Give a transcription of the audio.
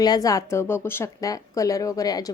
जातं. बघू शकता, कलर वगैरे अजिबात.